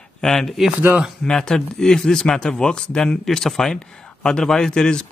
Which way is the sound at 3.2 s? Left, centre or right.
Centre.